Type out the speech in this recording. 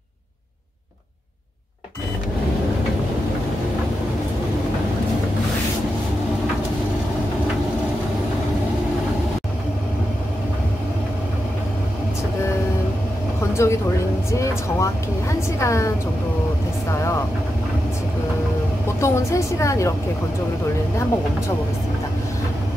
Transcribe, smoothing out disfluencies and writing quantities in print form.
지금 건조기 돌린 지 정확히 1시간 정도 됐어요. 지금 보통은 3시간 이렇게 건조기를 돌리는데 한번 멈춰 보겠습니다.